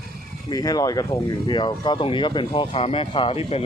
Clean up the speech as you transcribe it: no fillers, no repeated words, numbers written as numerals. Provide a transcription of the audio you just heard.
มีให้ลอยกระทงอย่างเดียว ก็ตรงนี้ก็เป็นพ่อค้าแม่ค้าที่เป็น